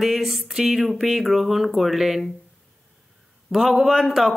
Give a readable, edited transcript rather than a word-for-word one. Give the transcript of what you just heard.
স্ত্রী রূপে গ্রহণ করলেন। ভগবান তখন।